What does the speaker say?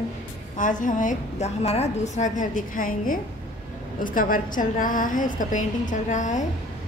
आज हम एक हमारा दूसरा घर दिखाएंगे। उसका वर्क चल रहा है, उसका पेंटिंग चल रहा है।